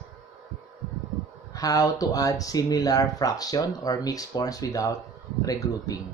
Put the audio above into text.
How to add similar fraction or mixed forms without regrouping.